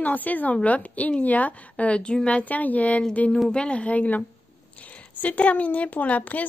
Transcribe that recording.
Dans ces enveloppes, il y a du matériel, des nouvelles règles. C'est terminé pour la présentation.